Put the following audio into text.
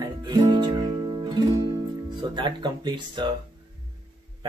And A major. So that completes the